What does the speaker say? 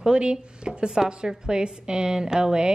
Tranquility. It's a soft serve place in LA.